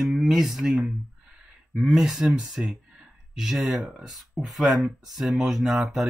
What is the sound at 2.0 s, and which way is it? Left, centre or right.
Speech, centre.